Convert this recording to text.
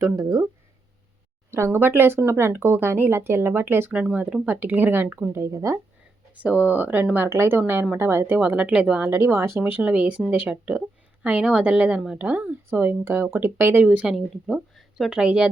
గుర్తుండదు. రంగు బట్టలు వేసుకున్నప్పుడు అంటుకోవు కానీ ఇలా తెల్ల బట్టలు వేసుకున్నప్పుడు మాత్రం పర్టికులర్గా అంటుకుంటాయి కదా. సో 2 మరకలు అయితే ఉన్నాయన్నమాట. అవి అయితే వదలట్లేదు. ఆల్రెడీ వాషింగ్ మిషన్లో వేసిందే షర్టు, అయినా వదలలేదనమాట. సో ఇంకా ఒక టిప్ అయితే చూశాను యూట్యూబ్లో, సో ట్రై చేద్దాం.